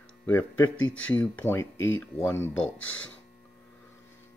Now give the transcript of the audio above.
We have 52.81 volts.